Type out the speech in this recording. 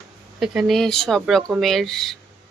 এখানে সব রকমের।